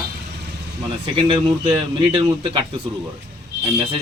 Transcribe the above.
মানে সেকেন্ডের মুহূর্তে, মিনিটের মধ্যে কাটতে শুরু করে। আমি মেসেজ।